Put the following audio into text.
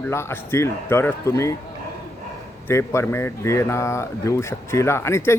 असतील तरच तुम्ही ते परमिट देऊ शकशीला. आणि ते.